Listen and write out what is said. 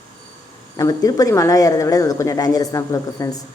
நம்ம திருப்பதி மலை ஏறதை விட இது கொஞ்சம் டேஞ்சரஸ் தான் போல இருக்குது ஃப்ரெண்ட்ஸ்.